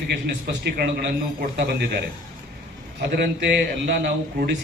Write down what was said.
ಸ್ಪಷ್ಟೀಕರಣಗಳನ್ನು ಕೊಡ್ತಾ ಬಂದಿದ್ದಾರೆ. ಅದರಂತೆ ಎಲ್ಲ ನಾವು ಕ್ರೋಢಿಸಿ.